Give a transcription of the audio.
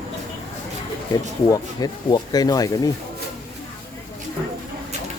เห็ดปวก เห็ดปวกไก่น้อยก็มี